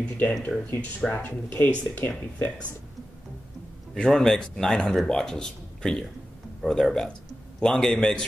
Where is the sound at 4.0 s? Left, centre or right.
Centre.